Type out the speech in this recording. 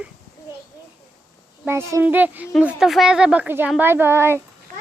Ben şimdi Mustafa'ya da bakacağım. Bay bay.